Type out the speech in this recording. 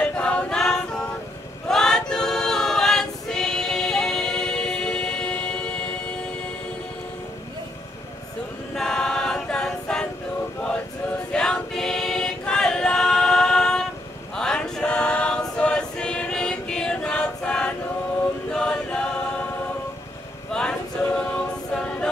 Mualphonak tuahtu an si. Zumnak tlansantu pawl cu ziangti khalah an hrang sual sir ih kirnak caan um nawn lo. Vancung